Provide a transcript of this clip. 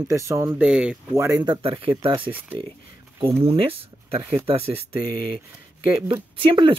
Son de 40 tarjetas comunes, tarjetas que siempre les